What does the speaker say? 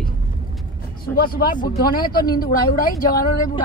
सुबह सुबह बुढ़ों ने तो नींद उड़ाई उड़ाई, जवानों ने भी।